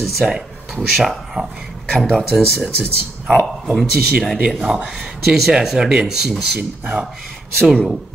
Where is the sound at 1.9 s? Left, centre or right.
Centre.